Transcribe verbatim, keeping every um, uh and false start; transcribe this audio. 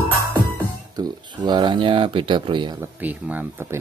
Tuh suaranya beda bro ya, lebih mantep ini.